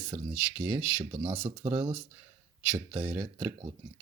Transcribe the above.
Сірнички, щоб у нас утворилось 4 трикутники.